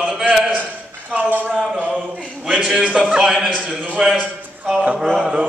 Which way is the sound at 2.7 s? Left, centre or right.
Right.